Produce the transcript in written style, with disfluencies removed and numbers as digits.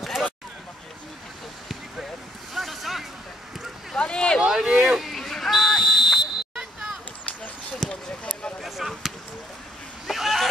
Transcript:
Palił!